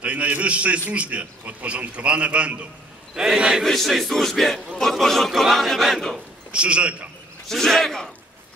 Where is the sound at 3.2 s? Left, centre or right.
Centre.